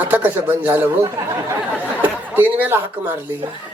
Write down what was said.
आता कसं बंद झालं हो? तीन वेळा हाक मारली.